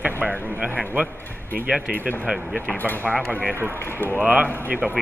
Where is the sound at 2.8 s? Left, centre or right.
Left.